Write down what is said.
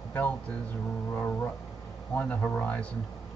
Belt is on the horizon.